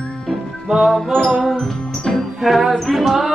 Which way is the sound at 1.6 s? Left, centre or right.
Centre.